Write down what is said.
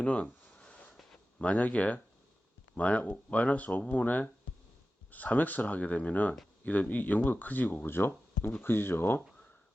만약에 마이너스 5분의 3x를 하게 되면은 이 0보다 커지고, 그죠? 0보다 커지죠.